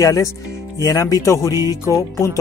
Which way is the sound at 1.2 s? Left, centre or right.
Left.